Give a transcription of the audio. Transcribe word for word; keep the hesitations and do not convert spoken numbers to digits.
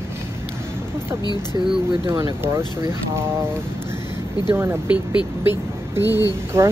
What's up, YouTube? We're doing a grocery haul. We're doing a big, big, big, big grocery.